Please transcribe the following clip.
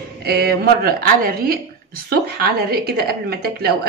مرة على الريق الصبح، على الريق كده قبل ما تاكلي أو.